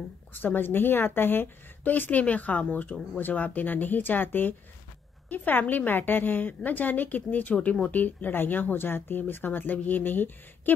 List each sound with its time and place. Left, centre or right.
0.3 s a woman's voice: left